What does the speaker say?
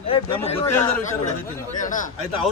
ನಮಗೆ ಗೊತ್ತೇ ಇಲ್ದಿರೋ ವಿಚಾರ ಒದೆ ತಿನ್ನೋ, ಆಯ್ತಾ?